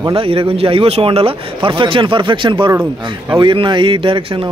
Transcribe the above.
ಬಂಡ ಇರೆಗೊಂಜಿ 50 show ಅಂಡಲ perfection perfection ಬರೋಡು ಅವು ಇರ್ನ ಈ ಡೈರೆಕ್ಷನ್.